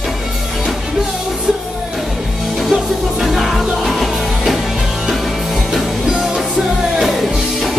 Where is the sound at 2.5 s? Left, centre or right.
Centre.